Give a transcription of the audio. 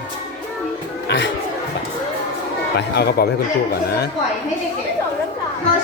อ่ะ ไปเอากระเป๋าไปให้คุณครูก่อนนะ ปล่อยให้เด็กๆเข้า